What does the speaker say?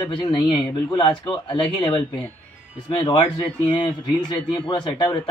Fishing नहीं है ये, बिल्कुल आज को अलग ही लेवल पे है। इसमें रॉड्स रहती हैं, रील्स रहती हैं, पूरा सेटअप रहता है।